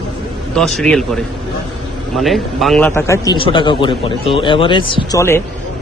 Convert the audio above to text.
10 real করে, মানে বাংলা টাকায় 300 টাকা করে পড়ে। তো এভারেজ চলে।